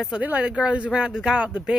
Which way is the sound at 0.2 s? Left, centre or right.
Right.